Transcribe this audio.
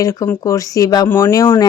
এরকম করছি বা মনেও নেয়।